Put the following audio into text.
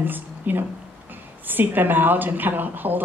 You know, seek them out and kind of hold